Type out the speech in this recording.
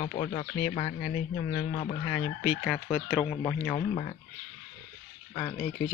បងប្អូនទាំងអស់គ្នាបាទថ្ងៃនេះខ្ញុំនឹងមកបង្ហាញអំពីការធ្វើទ្រុងរបស់ខ្ញុំបាទ។បាទនេះគឺជា